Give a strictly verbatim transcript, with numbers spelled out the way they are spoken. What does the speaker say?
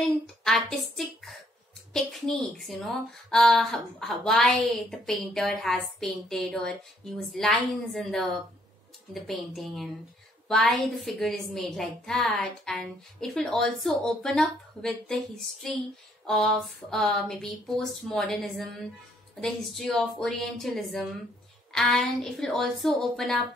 Artistic techniques, you know, uh, why the painter has painted or used lines in the in the painting and why the figure is made like that. And it will also open up with the history of uh, maybe postmodernism, the history of Orientalism, and it will also open up.